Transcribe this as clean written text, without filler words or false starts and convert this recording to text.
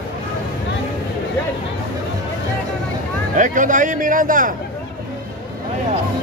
¿Qué onda ahí, Miranda?